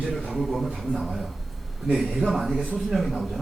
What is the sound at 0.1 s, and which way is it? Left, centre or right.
A man's voice, centre.